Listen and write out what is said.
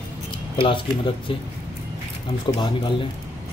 प्लास की मदद से हम इसको बाहर निकाल लें।